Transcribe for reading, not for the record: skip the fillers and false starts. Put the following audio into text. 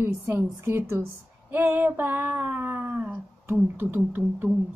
1.100 inscritos. Eba! Tum, tum, tum, tum, tum.